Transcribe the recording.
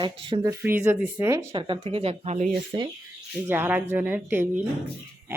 একটা সুন্দর ফ্রিজও দিছে সরকার থেকে, যাক ভালোই আছে। এই যে আর একজনের টেবিল।